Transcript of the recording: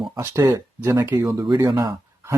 ಅಷ್ಟೇ ಜನಕ್ಕೆ ಈ ಒಂದು ವಿಡಿಯೋನ.